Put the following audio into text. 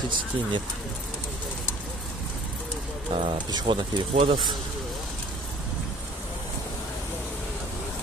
Практически нет пешеходных переходов.